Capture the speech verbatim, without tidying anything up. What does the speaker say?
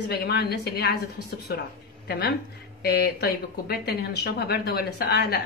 يا جماعة الناس اللي هي عايزه تخس بسرعة، تمام. آه طيب الكوباية التانية هنشربها باردة ولا ساقعه؟ لا.